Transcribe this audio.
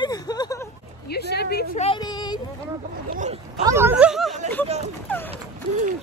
You should be training. Come on, come on, come on. Come on. Let's go.